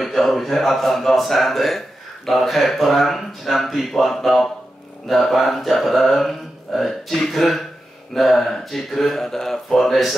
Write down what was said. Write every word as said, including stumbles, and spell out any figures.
ចុះរួចហើយអត់ទាន់កសាងទេដល់ខែប្រាំឆ្នាំពីរពាន់ដប់ណាបានចាប់ផ្ដើមជីគ្រឹះណាជីគ្រឹះ Foundation។